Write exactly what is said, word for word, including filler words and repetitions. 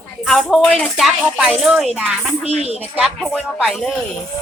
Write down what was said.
เอาถ้วยนะจับเอาไปเลยนะมันที่นะจับถ้วยเอาไปเลย